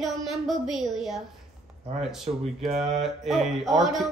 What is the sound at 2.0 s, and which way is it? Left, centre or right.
Speech, centre.